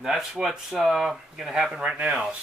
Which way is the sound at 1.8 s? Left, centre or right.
Centre.